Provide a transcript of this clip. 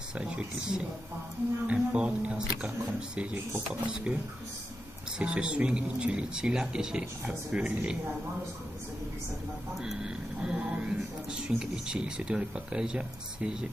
S'ajoute ici. Import RCK comme CG. Pourquoi? Parce que c'est ce swing utility là que j'ai appelé. Swing util, c'est dans le package CG.